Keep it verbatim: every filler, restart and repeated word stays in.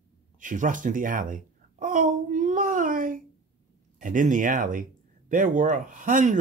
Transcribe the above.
She rushed into the alley. Oh my! And in the alley there were hundreds.